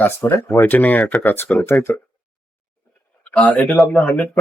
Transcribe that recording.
কাজ করে। হোয়াইটেনিং এর একটা কাজ করে, তাই তো? আর এটা হলো আপনার 100।